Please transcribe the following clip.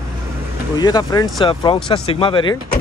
तो ये था फ्रेंड्स फ्रॉन्क्स का सिग्मा वेरिएंट।